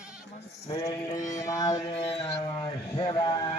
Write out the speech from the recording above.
भेंडी माऊली नमः शिवाय.